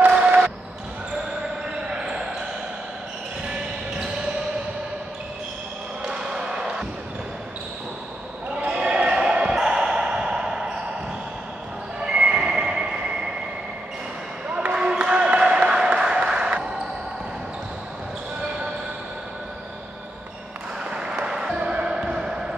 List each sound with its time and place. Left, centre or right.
1.9 s basketball bounce: centre
6.0 s basketball bounce: centre
8.7 s basketball bounce: centre
12.0 s train: centre
14.5 s a sound: centre
20.9 s basketball bounce: centre